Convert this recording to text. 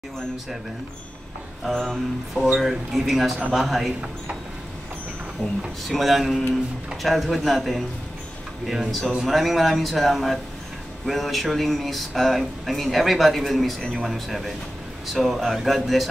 107 for giving us a bahay simula nung childhood natin. Ayun. So maraming maraming salamat. We'll surely miss, I mean, everybody will miss NU 107. So God bless.